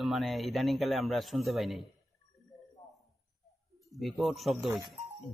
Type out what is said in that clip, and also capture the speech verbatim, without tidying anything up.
মানে ইদানিংকালে আমরা শুনতে পাই নাই, বিকট শব্দ হয়েছে।